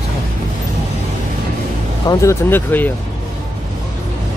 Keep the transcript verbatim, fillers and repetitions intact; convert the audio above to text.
操！刚刚这个真的可以。